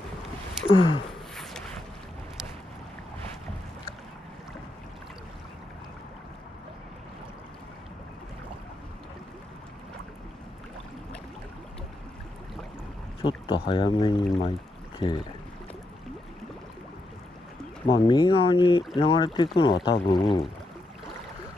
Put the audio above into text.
ちょっと早めに巻いて、まあ右側に流れていくのは多分。